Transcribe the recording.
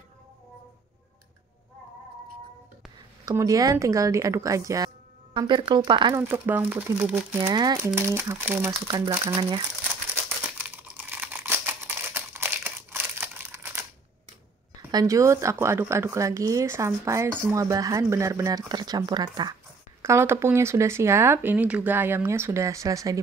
Kemudian tinggal diaduk aja. Hampir kelupaan untuk bawang putih bubuknya, ini aku masukkan belakangan ya. Lanjut, aku aduk-aduk lagi sampai semua bahan benar-benar tercampur rata. Kalau tepungnya sudah siap, ini juga ayamnya sudah selesai.